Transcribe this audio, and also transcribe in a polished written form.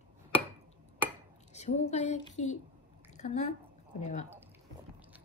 生姜焼きかな、これは。